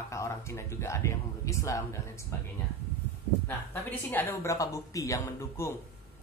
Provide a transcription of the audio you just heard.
Apakah orang Cina juga ada yang memeluk Islam dan lain sebagainya. Nah, tapi di sini ada beberapa bukti yang mendukung.